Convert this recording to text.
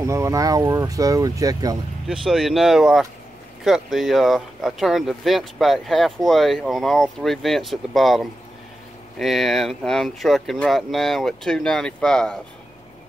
Don't know, an hour or so and check on it. Just so you know, I turned the vents back halfway on all three vents at the bottom, and I'm trucking right now at 295.